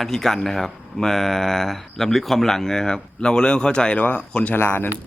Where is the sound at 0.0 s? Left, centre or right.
Centre.